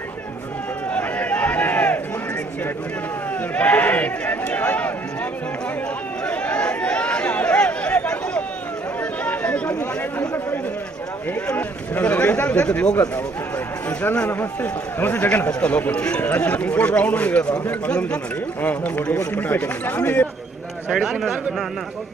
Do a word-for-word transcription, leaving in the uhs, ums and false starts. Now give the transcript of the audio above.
నమస్తే నమస్తే జగన్. ఇంకోటి రౌండ్ ఉంది కదా, పంతొమ్మిది ఉన్నది. సైడ్ అన్న అన్న.